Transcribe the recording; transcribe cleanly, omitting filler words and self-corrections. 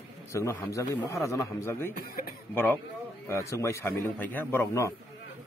Chwngno hamjagwi, Maharajano hamjagwi borok chwng bai samil wng phaikha, borokno.